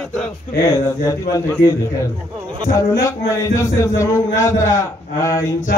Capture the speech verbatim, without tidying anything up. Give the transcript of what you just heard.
اے دا زیاتی باندې کېږي. خیر، سالولک منیجر صاحب زموږ نادرا. انچارج.